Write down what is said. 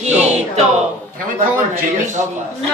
Can we call him Jimmy?